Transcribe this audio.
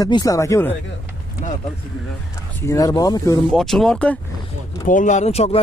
Aytmaysizlarmi aka buni? Signallar bormi? Ko'rinib ochiqmi orqa? Pollarni choklar.